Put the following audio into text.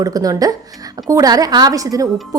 കൊടുക്കുന്നുണ്ട്. കൂടാതെ ആവശ്യത്തിന് ഉപ്പ്.